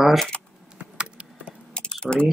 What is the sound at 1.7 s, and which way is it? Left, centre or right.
Typing, centre.